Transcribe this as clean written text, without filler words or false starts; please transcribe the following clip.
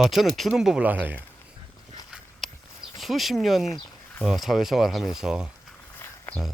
저는 주는 법을 알아요. 수십 년 사회생활 하면서.